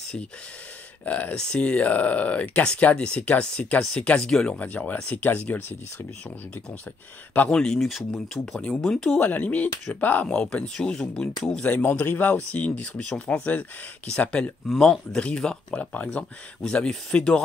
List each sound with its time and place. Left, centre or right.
1.0 s speech: left
4.6 s speech: left
7.4 s speech: centre
9.1 s speech: left
11.8 s speech: left
14.8 s speech: centre